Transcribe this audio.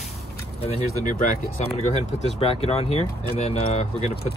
And then here's the new bracket. So I'm gonna go ahead and put this bracket on here, and then we're gonna put